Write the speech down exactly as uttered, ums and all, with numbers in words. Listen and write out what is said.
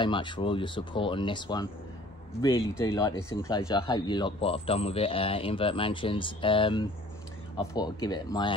So much for all your support on this one. Really do like this enclosure. I hope you like what I've done with it, uh, Invert Mansions. Um, I thought I'd give it my